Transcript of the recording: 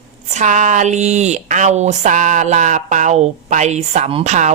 ชาลีเอาซาลาเปาไปสำเภา